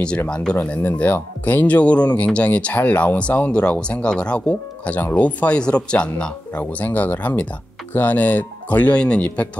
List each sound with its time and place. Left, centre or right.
0.3 s speech: centre